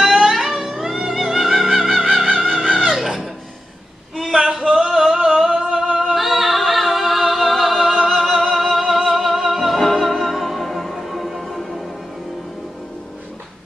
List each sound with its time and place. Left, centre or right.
0.0 s music: centre
2.3 s music: centre
4.2 s a sound: centre
5.1 s singing: centre
6.1 s singing: centre
8.2 s music: centre